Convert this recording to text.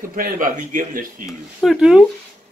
Complain about me giving this to you. I do.